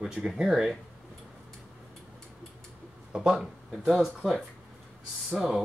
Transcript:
But you can hear a button. It does click. So